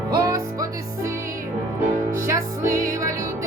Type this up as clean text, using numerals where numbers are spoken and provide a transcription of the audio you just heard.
Господи, сил, щаслива людина.